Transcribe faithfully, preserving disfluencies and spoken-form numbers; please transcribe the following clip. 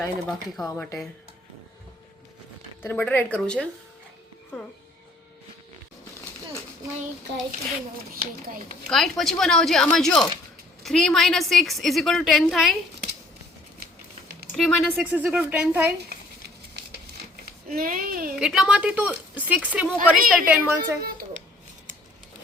એને ભાખરી ખાવા માટે તને બટર એડ કરવું છે? હા, નહીં, કાઈટ બનાવશે, કાઈટ. કાઇટ પછી બનાવજે. આમાં જો, three minus six is equal to ten થાય? Three minus six is equal to ten થાય? નહીં. કેટલામાંથી તું સિક્સ રિમૂવ કરીશ તો ટેન મળશે?